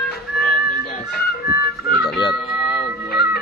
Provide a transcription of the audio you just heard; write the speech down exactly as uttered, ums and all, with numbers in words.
Oke guys. Kita lihat.